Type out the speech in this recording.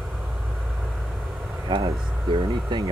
God, is there anything